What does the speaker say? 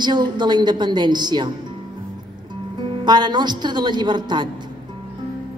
Àngel de la independència, Pare nostre de la llibertat.